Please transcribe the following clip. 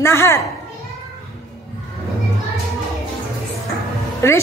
नहर।